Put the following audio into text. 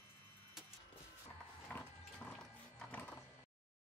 (no speech)